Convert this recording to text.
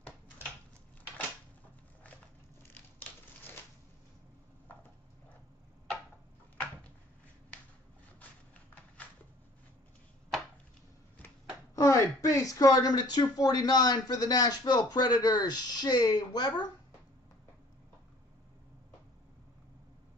All right, base card number to 249 for the Nashville Predators, Shea Weber.